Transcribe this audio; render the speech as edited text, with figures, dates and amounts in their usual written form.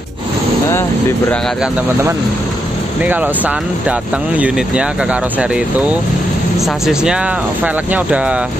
Nah, diberangkatkan teman-teman. Ini kalau Sun datang unitnya ke karoseri itu, sasisnya, velgnya udah